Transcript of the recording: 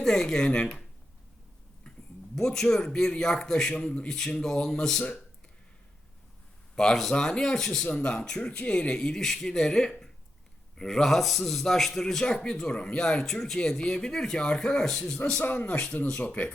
PYDG'nin bu tür bir yaklaşım içinde olması Barzani açısından Türkiye ile ilişkileri rahatsızlaştıracak bir durum. Yani Türkiye diyebilir ki arkadaş siz nasıl anlaştınız o